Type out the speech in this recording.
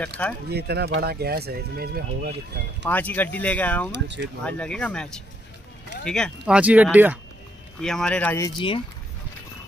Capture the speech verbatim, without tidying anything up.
रखा है। ये इतना बड़ा गैस है, इसमें इसमें होगा कितना? पांच ही गड्डी लेके आया हूँ मैं, आज लगेगा मैच। ठीक है, पांच ही गड्डियाँ। ये हमारे राजेश जी हैं।